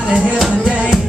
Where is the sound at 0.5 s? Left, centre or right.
Centre.